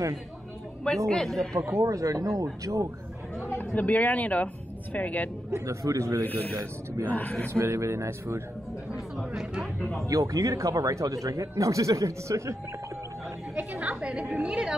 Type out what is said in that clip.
But it's good. The pakoras are no joke. The biryani though, it's very good. The food is really good, guys, to be honest. It's really, really nice food. Yo, can you get a cup of raita? I'll just drink it? No, just joking, just joking. It can happen. If you need it,